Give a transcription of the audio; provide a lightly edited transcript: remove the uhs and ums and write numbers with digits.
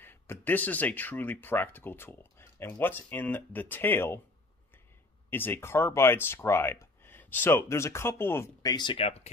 But this is a truly practical tool. And what's in the tail is a carbide scribe. So there's a couple of basic applications.